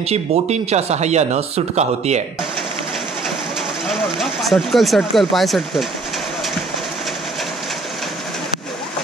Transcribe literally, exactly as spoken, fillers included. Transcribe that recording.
बोटींच्या सहाय्यानं सुटका होतीये. सटकल सटकल पाय सटकल.